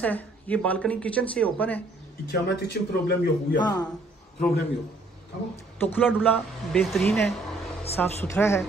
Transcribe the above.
है। ये balcony kitchen से ओपन है। İkamet için problem yok, uyar. हाँ। Problem yok. Tamam. तो खुला डुला बेहतरीन है, साफ़ सुथरा है।